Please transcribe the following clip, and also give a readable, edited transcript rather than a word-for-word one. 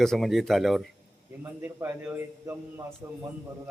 कसं म्हणजे इथं आल्यावर? हे मंदिर पाहिल्यावर एकदम असं मन भरून.